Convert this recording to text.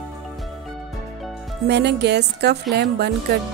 मैंने गैस का फ्लेम बंद कर